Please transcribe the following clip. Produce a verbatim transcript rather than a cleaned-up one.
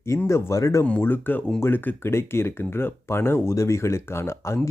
இந்த வருடம் முழுக்க உங்களுக்கு கிடைக்க இருக்கின்ற பண உதவிகளுக்கான அங்கீ.